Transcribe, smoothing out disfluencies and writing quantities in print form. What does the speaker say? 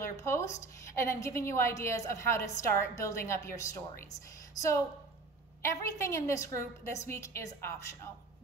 post and then giving you ideas of how to start building up your stories. So everything in this group this week is optional.